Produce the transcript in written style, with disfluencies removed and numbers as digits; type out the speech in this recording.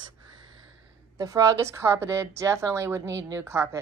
The frog is carpeted, definitely would need new carpet.